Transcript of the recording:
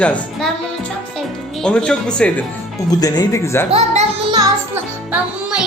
Ben bunu çok sevdim. Onu çok mu sevdin? Bu deney de güzel. Ben bunu asla, ben bununla.